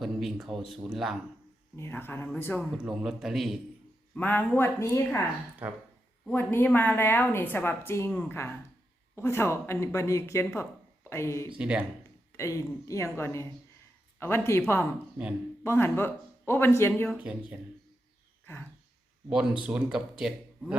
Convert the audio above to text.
พิ่นวิ่งเข้าศูนย์ล่าง นี่แหละค่ะท่านผู้ชม ขุดลงลอตเตอรี่ มางวดนี้ค่ะ ครับ งวดนี้มาแล้วนี่ฉบับจริงค่ะ โอ้เท่าอันนี้บันนี้เขียนพอไอ้ สีแดง ไอ้เอียงก่อนนี่เอาวันที่พร้อม แม่น บ่หันบ่โอ้มันเขียนอยู่ เขียน ค่ะ บน0กับ7